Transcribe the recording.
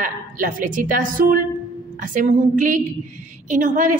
La flechita azul, hacemos un clic y nos va a